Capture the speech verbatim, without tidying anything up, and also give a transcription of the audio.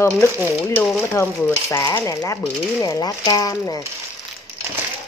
Thơm nức mũi luôn, nó thơm vừa xả nè, lá bưởi nè, lá cam nè.